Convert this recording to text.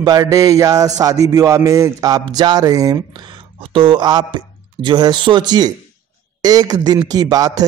Birthday या शादी विवाह में आप जा रहे हैं तो आप जो है सोचिए, एक दिन की बात है।